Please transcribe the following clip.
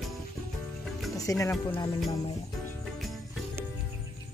Kasi na lang po namin mamaya.